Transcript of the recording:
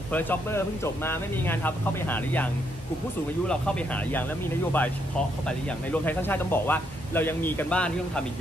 First jobber เพิ่งจบมาไม่มีงานทำเข้าไปหาหรือยังกลุ่มผู้สูงอายุเราเข้าไปหาหรือยังและมีนโยบายเฉพาะเข้าไปหรือยังในรวมไทยสร้างชาติต้องบอกว่าเรายังมีการบ้านที่ต้องทำอีก